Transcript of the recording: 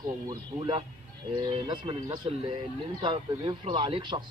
ورجوله، ناس من الناس اللي انت بيفرض عليك شخص.